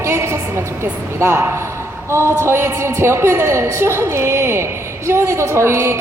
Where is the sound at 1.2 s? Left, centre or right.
Right.